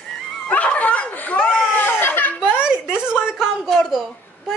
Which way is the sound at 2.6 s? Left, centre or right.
Centre.